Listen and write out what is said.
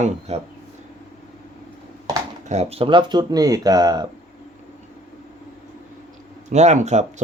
ครับ ครับสำหรับชุดนี้ก็ งามครับ